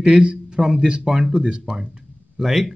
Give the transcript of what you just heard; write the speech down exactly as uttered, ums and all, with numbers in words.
It is from this point to this point. Like.